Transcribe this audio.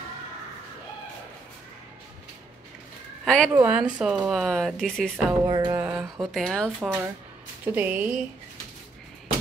Hi everyone, so this is our hotel for today.